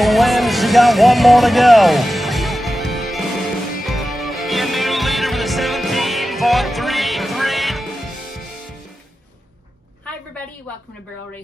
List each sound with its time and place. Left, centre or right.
0.0 s music: centre